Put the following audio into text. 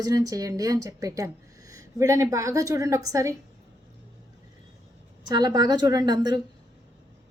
భోజనం చేయండి అని చెప్పి పెట్టాను. వీళ్ళని బాగా చూడండి ఒకసారి, చాలా బాగా చూడండి అందరూ.